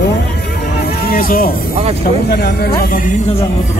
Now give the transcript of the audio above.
통해서 자공단의 안내를 받아서 행사장으로.